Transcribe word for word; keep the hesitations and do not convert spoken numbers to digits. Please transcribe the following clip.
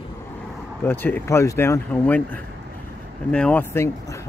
But it closed down and went, and now I think